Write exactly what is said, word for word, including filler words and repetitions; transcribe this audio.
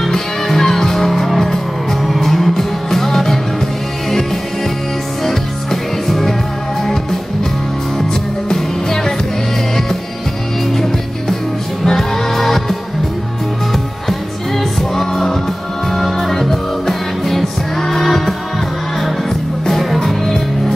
Caught in the midst of this crazy life, trying to be everything can make you lose your mind. I just wanna go back in time to American.